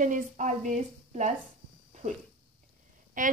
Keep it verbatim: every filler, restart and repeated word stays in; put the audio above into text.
Is always plus three. And